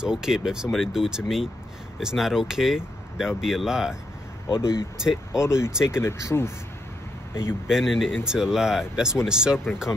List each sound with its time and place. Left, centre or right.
0.0 s speech: centre
4.6 s speech: left
4.9 s speech: centre
5.4 s speech: left
7.6 s speech: centre